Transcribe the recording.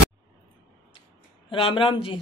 Ram Ram ji.